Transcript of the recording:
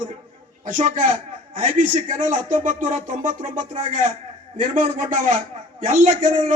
Ashoka IBC canal 1999ರಾಗ ನಿರ್ಮಾಣಗೊಂಡವ. ಎಲ್ಲ ಕೆನಲ್ಗಳು.